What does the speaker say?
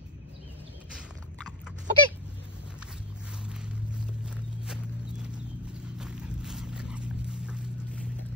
Okay.